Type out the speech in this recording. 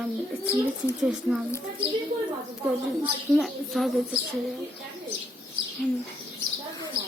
İçində çünki heç nə gördüyün üstünə sadəcə şey. Yəni.